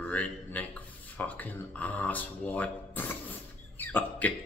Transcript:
Redneck fucking ass wipe. Fucking.